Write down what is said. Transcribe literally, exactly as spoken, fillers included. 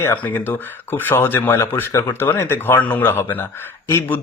আপনি কিন্তু খুব সহজে ময়লা পরিষ্কার করতে পারেন, এতে ঘর নোংরা হবে না। এই বুদ্ধি।